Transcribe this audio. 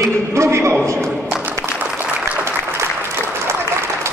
Drugi Wałbrzych.